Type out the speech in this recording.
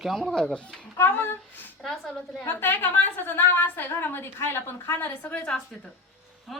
की आम्हाला काय करायचं? का म्हणून? राव चालू तुला. फक्त एका माणसाचं नाव असतंय घरामध्ये खायला, पण खाणारे सगळेच असते तर.